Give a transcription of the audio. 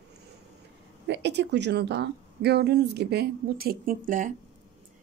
Ve etek ucunu da gördüğünüz gibi bu teknikle.